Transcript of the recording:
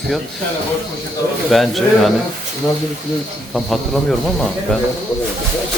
Fiyat bence yani tam hatırlamıyorum ama ben.